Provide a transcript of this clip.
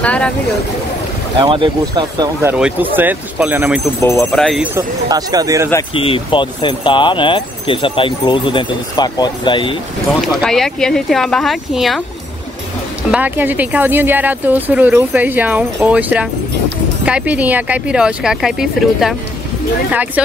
Maravilhoso. É uma degustação 0800, Poliana é muito boa para isso. As cadeiras aqui pode sentar, né? Porque já está incluso dentro dos pacotes aí. Aí aqui a gente tem uma barraquinha. A barraquinha a gente tem caldinho de aratu, sururu, feijão, ostra, caipirinha, caipirosca, caipifruta. Aqui são